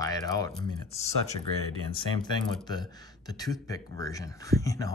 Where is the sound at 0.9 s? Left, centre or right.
Left.